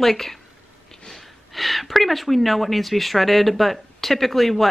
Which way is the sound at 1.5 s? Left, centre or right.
Centre.